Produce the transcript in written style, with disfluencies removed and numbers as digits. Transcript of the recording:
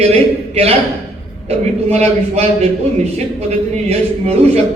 केला तर मी तुम्हाला विश्वास देतो, निश्चित पद्धतीने यश मिळू शकतं.